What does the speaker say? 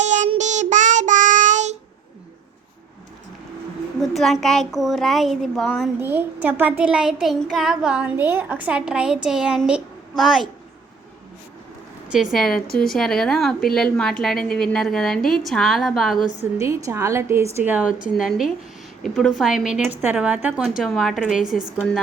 చేయండి. Bye bye. గుత్తి వంకాయ కూర ఇది బాగుంది. చపాతీలో అయితే ఇంకా బాగుంది. ఒకసారి ట్రై చేయండి. బాయ్. చేశారు, చూశారు కదా, మా పిల్లలు మాట్లాడింది విన్నారు కదండి. చాలా బాగా వస్తుంది, చాలా టేస్టీగా వచ్చిందండి. ఇప్పుడు 5 మినిట్స్ తర్వాత కొంచెం వాటర్ వేసేసుకుందాం.